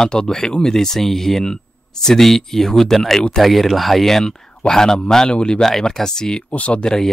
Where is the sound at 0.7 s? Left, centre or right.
Centre.